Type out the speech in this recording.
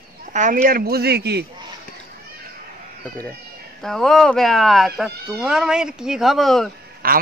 আমি আর বুঝি কি। তা ও বেয়া, তা তোমার মায়ের কি খবর?